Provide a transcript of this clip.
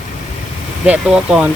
แดะตัวก่อน